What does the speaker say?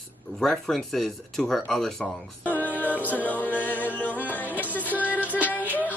References to her other songs. It's just a little too late.